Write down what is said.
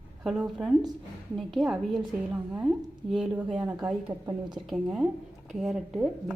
Hello friends, இன்றைக்கி அவியல் செய்யலாங்க. 7 வகையான காய் கட் பண்ணி வச்சுருக்கேங்க. கேரட்டு,